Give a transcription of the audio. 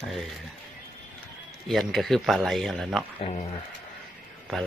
เออ เอียนก็คือปลาไหลนั่นแหละเนาะ ปลา